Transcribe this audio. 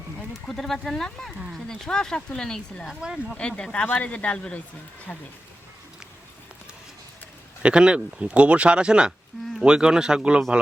ওই যে খুদের বাচ্চা আনলাম না, সেদিন সব শাক তুলে নিয়ে গেছিলাম। এই দেখ আবার এই যে ডাল বেরোইছে শাকের। এখানে গোবর সার আছে না, ওই কারণে শাকগুলো ভালো।